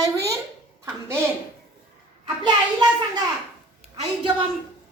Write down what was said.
होईल? थांबेल. आपल्या आईला सांगा, आई जेव्हा.